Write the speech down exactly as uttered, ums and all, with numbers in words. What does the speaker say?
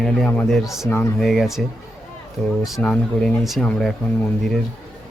Finally আমাদের স্নান হয়ে গেছে, তো স্নান করে নিয়েছি আমরা। এখন মন্দিরের।